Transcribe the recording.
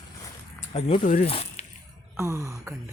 അങ്ങോട്ട് വരും. ആ, കണ്ടു.